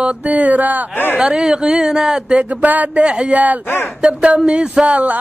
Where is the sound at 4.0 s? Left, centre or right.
Right.